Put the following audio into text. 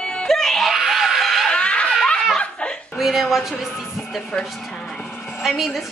We didn't watch it with Cece's the first time. I mean, this.